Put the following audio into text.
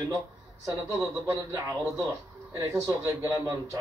Sanadada dambena dhinaca orodada inay ka soo qayb galaan baanu.